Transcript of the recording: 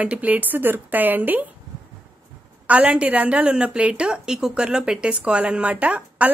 వంటి ప్లేట్స్ దొరుకుతాయండి. అలాంటి రంధ్రాలు ఉన్న ప్లేట్ ఈ కుక్కర్లో పెట్టేసుకోవాలన్నమాట.